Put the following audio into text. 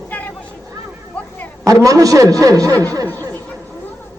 আর মানুষের।